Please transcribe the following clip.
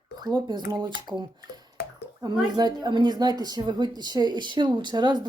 Хлопья з молочком. А мені, знаєте, ще лучше. Раз,